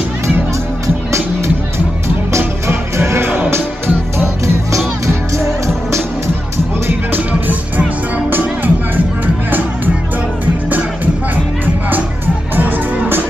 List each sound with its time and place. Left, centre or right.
2.3 s music: right
5.0 s music: right
6.9 s music: right
12.5 s music: right